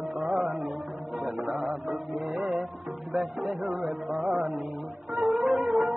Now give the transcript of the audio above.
पानी, चनाब के बहते हुए पानी।